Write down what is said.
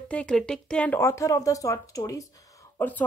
थे, क्रिटिक थे and author of the short stories, और।